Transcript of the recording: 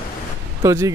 तो जी।